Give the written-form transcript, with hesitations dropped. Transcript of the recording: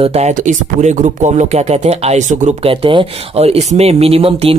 होता है। तो इस पूरे ग्रुप को हम लोग क्या कहते हैं, आइसो ग्रुप कहते हैं। और इसमें मिनिमम 3